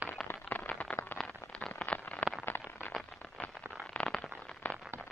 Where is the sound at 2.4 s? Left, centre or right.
Left.